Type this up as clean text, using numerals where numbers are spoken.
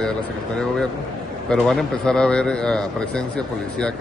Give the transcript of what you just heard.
De la Secretaría de Gobierno, pero van a empezar a ver presencia policíaca.